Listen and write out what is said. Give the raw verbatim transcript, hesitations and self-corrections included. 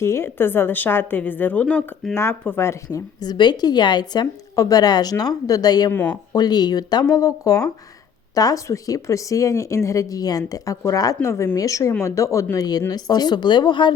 Та залишати візерунок на поверхні. Взбиті яйця обережно додаємо олію та молоко та сухі просіяні інгредієнти. Акуратно вимішуємо до однорідності. Особливо гарно.